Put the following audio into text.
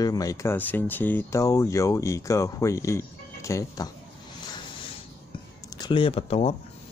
每个星期都有一个会议。 OK តោះ ឃ្លាបន្ទាប់។